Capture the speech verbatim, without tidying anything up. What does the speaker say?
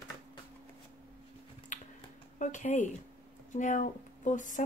Okay, now for some